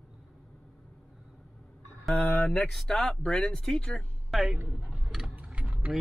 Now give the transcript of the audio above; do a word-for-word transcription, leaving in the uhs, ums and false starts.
Uh, next stop, Brennan's teacher. All right.